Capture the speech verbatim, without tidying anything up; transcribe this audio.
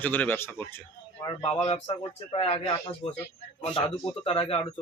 বছর ধরে ব্যবসা করছে? আমার বাবা ব্যবসা করছে প্রায় আগে আঠাশ বছর, আমার দাদু করতো তার আগে আরো।